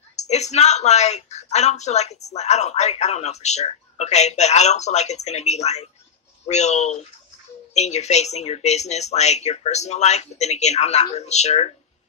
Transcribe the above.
It's not like, I don't feel like it's like, I don't know for sure. Okay. But I don't feel like it's going to be like real in your face, in your business, like your personal life. But then again, I'm not really sure.